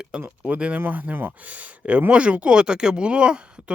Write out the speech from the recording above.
Ну, води нема, нема. Може, в кого таке було, то.